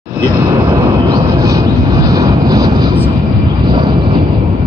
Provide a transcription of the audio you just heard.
Yeah.